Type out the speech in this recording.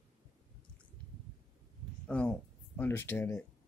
I don't understand it.